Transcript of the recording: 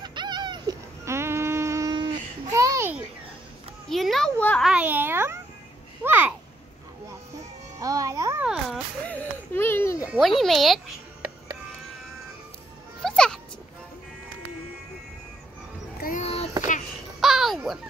Hey, you know what I am? What? Oh, I know. We need 1 minute. What's that? Gonna pack. Oh!